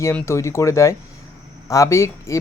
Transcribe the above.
তৈরি করে দেয়। আবেগ।